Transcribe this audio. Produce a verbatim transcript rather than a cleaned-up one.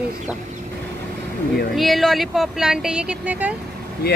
इसका। ये ये लॉलीपॉप प्लांट है, ये कितने का है? ये।